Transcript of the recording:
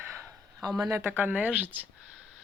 А у мене така нежить.